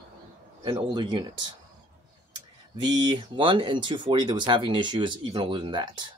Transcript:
An older unit. The 1 in 240 that was having an issue is even older than that.